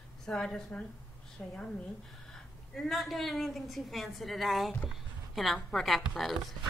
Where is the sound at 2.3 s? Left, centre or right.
Centre.